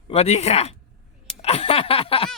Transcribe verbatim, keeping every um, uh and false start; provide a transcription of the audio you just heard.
สวัสดีค่ะ